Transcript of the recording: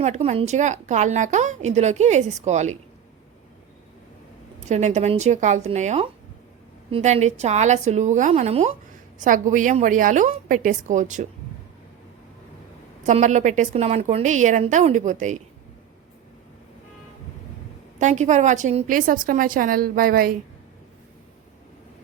మటుకు మంచిగా కాలినాక ఇందులోకి వేసేసుకోవాలి. చూడండి ఎంత మంచిగా కాలుతున్నాయో. ఇంతండి, చాలా సులువుగా మనము సగ్గుబియ్యం వడియాలు పెట్టేసుకోవచ్చు. సమ్మర్లో పెట్టేసుకున్నాం అనుకోండి, ఇయర్ అంతా ఉండిపోతాయి. Thank you for watching. Please subscribe my channel. Bye bye.